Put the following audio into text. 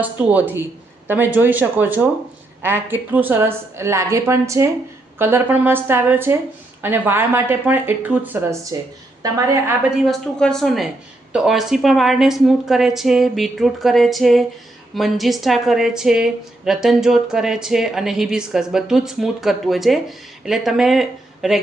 વસ્તુઓથી તમે જોઈ શકો છો, આ કેટલું સરસ લાગે પણ છે, કલર પણ મસ્ત આવ્યો છે અને વાળ માટે પણ એટલું જ સરસ છે. તમારે આ બધી વસ્તુ કરશો ને તો અળસી પણ વાળને સ્મૂથ કરે છે, બીટરૂટ કરે છે, મંજિષ્ઠા કરે છે, રતનજોત કરે છે અને હિબિસ્કસ, બધું જ સ્મૂથ કરતું હોય છે. એટલે તમે.